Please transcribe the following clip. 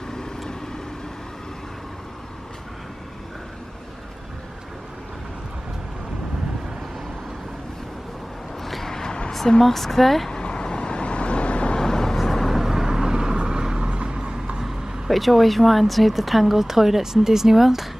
There's a mosque there, which always reminds me of the Tangled toilets in Disney World.